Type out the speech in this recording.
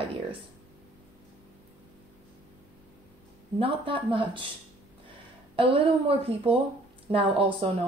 Years. Not that much. A little more people now also know.